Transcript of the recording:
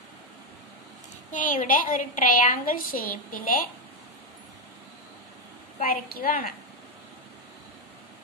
ഞാൻ ഇവിടെ ഒരു ട്രയാങ്കിൾ ഷേപ്പിലെ വരയ്ക്കുകയാണ്.